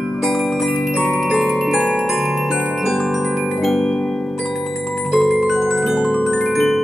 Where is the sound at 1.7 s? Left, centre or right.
Centre.